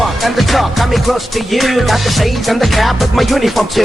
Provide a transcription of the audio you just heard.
And the talk, coming close to you. Got the shades and the cap with my uniform too.